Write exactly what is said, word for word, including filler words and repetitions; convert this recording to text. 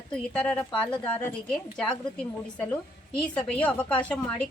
ಮತ್ತು ಇತರ ಪಾಲುದಾರರಿಗೆ ಜಾಗೃತಿ ಮೂಡಿಸಲು ಈ ಸಭೆಯು ಅವಕಾಶ ಮಾಡಿ.